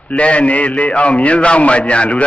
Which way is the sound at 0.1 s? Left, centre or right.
Left.